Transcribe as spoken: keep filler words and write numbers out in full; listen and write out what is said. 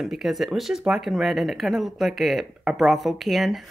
Because it was just black and red and it kind of looked like a, a brothel can.